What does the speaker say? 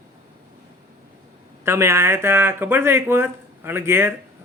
તમે આવ્યા હતા, ખબર છે, એક વખત અને ઘેર.